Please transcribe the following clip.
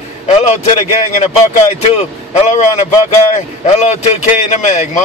Hello to the gang in the Buckeye too. Hello, Ron the Buckeye. Hello to K in the Meg.